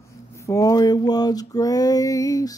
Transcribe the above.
For it was grace.